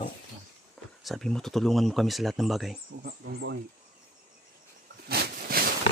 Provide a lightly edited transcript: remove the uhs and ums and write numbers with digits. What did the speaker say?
Sabi mo tutulungan mo kami sa lahat ng bagay.